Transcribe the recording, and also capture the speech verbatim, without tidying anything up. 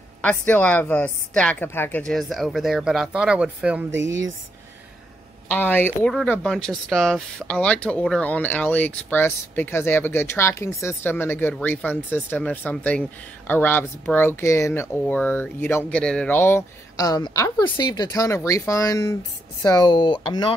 I still have a stack of packages over there, but I thought I would film these. I ordered a bunch of stuff. I like to order on AliExpress because they have a good tracking system and a good refund system if something arrives broken or you don't get it at all. Um, I've received a ton of refunds, so I'm not